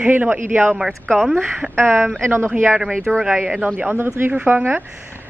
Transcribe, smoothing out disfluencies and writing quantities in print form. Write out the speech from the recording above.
Helemaal ideaal, maar het kan. En dan nog een jaar ermee doorrijden en dan die andere drie vervangen.